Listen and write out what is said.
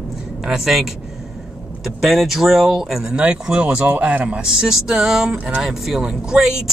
And I think the Benadryl and the NyQuil is all out of my system, and I am feeling great.